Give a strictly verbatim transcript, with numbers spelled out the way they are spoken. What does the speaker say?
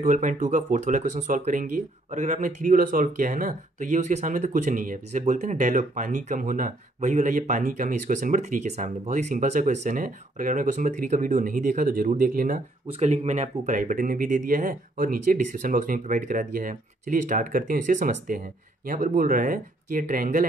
Twelve point two का fourth वाला question solve करेंगे। और अगर आपने थ्री वाला सॉल्व किया है ना तो ये उसके सामने तो कुछ नहीं है। जैसे बोलते हैं ना डायलॉग पानी कम होना, वही वाला ये पानी कम है इस question number three के सामने। बहुत ही सिंपल सा क्वेश्चन है। और अगर आपने question number three का वीडियो नहीं देखा तो जरूर देख लेना, उसका लिंक मैंने आपको ऊपर आई बटन में भी दे दिया है और नीचे डिस्क्रिप्शन बॉक्स में प्रोवाइड करा दिया है। चलिए स्टार्ट करते हैं, इसे समझते हैं। यहाँ पर बोल रहा है कि ये ट्रायंगल।